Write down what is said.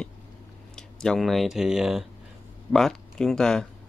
Dòng này thì bass chúng ta.